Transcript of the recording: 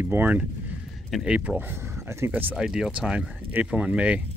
Born in April. I think that's the ideal time, April and May.